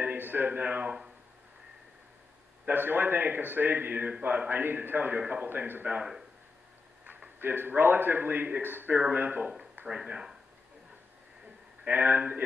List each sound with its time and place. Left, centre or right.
0.0 s speech: right
2.6 s a man's voice: right
7.3 s a man's voice: right
9.8 s a sound: right
11.9 s a man's voice: right